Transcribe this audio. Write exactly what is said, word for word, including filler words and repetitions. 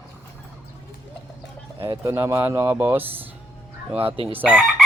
Ito naman mga boss, yung ating isa.